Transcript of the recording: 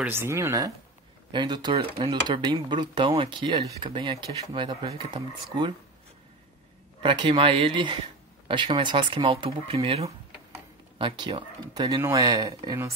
Indutorzinho, né? É um indutor bem brutão aqui, ele fica bem aqui, acho que não vai dar pra ver porque tá muito escuro. Pra queimar ele, acho que é mais fácil queimar o tubo primeiro. Aqui, ó. Então ele não é. Ele não